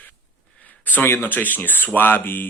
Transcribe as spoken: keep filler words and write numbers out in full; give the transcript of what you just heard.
Są jednocześnie słabi.